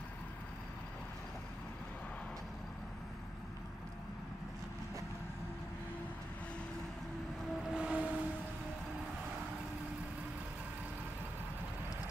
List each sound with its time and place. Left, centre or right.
7.7 s vehicle: right